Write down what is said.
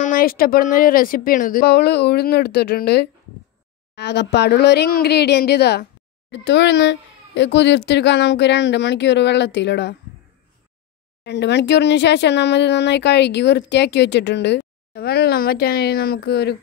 നന്നായി ഇഷ്ടപ്പെടുന്ന ഒരു റെസിപ്പിയാണിത്. ബൗള് ഉഴുന്നെടുത്തിട്ടുണ്ട്. ആകപ്പാടുള്ള ഒരു ഇൻഗ്രീഡിയന്റ് ഇതാ. എടുത്ത് ഉഴുന്ന് കുതിർത്തെടുക്കാൻ നമുക്ക് 2 മണിക്കൂർ വെള്ളത്തിലിടാം. 2 മണിക്കൂറിന് ശേഷം നമ്മൾ നന്നായി കഴുകി വൃത്തിയാക്കി വെച്ചിട്ടുണ്ട്. വെള്ളം വറ്റാനായി നമുക്ക് ഒരു